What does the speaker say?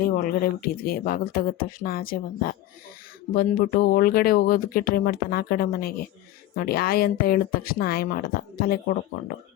ಒಳಗಡೆ ಬಿಟ್ಟಿದ್ವಿ. ಬಾಗಿಲು ತೆಗೆದ ತಕ್ಷಣ ಆಚೆ ಬಂದ. ಬಂದ್ಬಿಟ್ಟು ಒಳಗಡೆ ಹೋಗೋದಕ್ಕೆ ಟ್ರೈ ಮಾಡ್ತಾನೆ ಆ ಕಡೆ ಮನೆಗೆ. ನೋಡಿ, ಆಯ್ ಅಂತ ಹೇಳಿದ ತಕ್ಷಣ ಆಯ್ ಮಾಡ್ದ ತಲೆ ಕೊಡ್ಕೊಂಡು.